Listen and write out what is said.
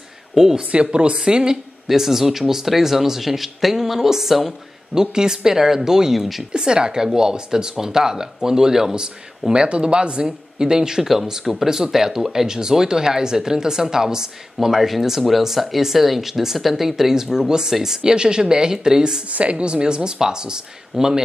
Ou se aproxime desses últimos 3 anos, a gente tem uma noção do que esperar do yield. E será que a GOAL está descontada? Quando olhamos o método Bazin, identificamos que o preço teto é R$ 18,30, uma margem de segurança excelente de 73,6. E a GGBR3 segue os mesmos passos, uma